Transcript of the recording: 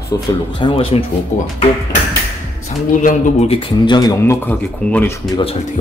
소스를 놓고 사용하시면 좋을 것 같고, 상부장도 뭐 이렇게 굉장히 넉넉하게 공간이 준비가 잘 되어.